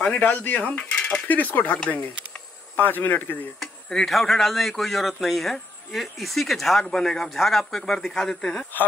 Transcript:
पानी डाल दिए हम, अब फिर इसको ढक देंगे 5 मिनट के लिए। रीठा उठा डालने की कोई जरूरत नहीं है, ये इसी के झाग बनेगा। अब झाग आपको एक बार दिखा देते हैं।